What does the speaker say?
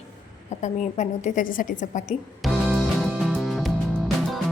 आता मी बनवते त्याच्यासाठी चपाती.